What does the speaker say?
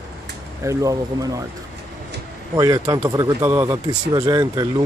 È un luogo come un altro. Poi è tanto frequentato da tantissima gente, è